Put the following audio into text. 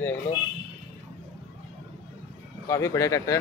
देख लो, काफ़ी बढ़िया ट्रैक्टर है।